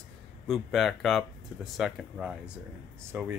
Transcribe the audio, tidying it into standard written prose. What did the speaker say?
Loop back up to the second riser. So we